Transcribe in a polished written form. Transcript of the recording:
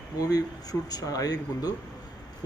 Movie shoot అయ్యే ముందు.